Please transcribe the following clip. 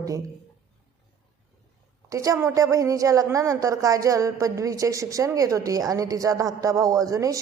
होती. तिच्या मोठ्या बहिणीच्या लग्नानंतर काजल पदवीचे शिक्षण घेत होती आणि तिचा धाकटा भाऊ अजूनही.